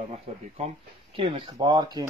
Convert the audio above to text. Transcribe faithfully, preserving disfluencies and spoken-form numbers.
مرحبا بكم. كاين الكبار، كاين.